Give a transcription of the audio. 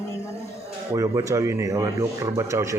નહીં મને. કોઈ બચાવી નહીં, હવે ડૉક્ટર બચાવશે.